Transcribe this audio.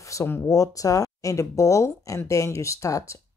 Some water in the bowl and then you start.